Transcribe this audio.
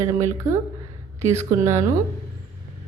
Milk తీసుకున్నాను.